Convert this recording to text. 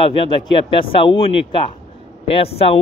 Tá vendo aqui a peça única. Peça